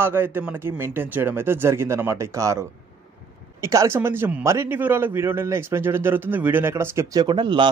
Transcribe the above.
బాగా అయితే మనకి మెయింటైన్ చేయడం అయితే జరిగిందనమాట ఈ కారు. ఈ కారుకి సంబంధించి మరిన్ని వివరాలు వీడియోలో ఎక్స్ప్లెయిన్ చేయడం జరుగుతుంది. వీడియోని ఎక్కడ స్కిప్ చేయకుండా లాస్ట్.